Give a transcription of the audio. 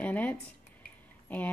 in it.